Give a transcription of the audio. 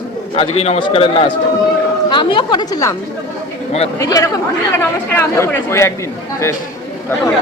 আজকেই নমস্কারের লাস্ট। আমিও করেছিলাম, এই যে এরকম ঘুরে ঘুরে নমস্কার আমিও করেছিলাম। ওই একদিন শেষ, তারপরে।